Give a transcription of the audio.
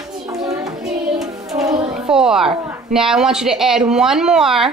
4. Now I want you to add one more.